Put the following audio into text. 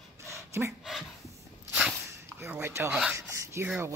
Come here. You're a wet dog. You're a